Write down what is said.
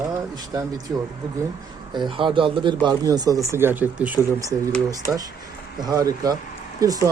İşlem bitiyor. Bugün hardallı bir barbunya salatası gerçekleştiriyorum sevgili dostlar. Harika. Bir soğan.